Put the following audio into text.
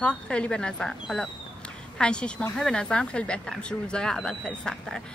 خیلی به نظرم، حالا 5-6 ماهه به نظرم خیلی بهتر می‌شه. روزای اول خیلی سخت‌تره.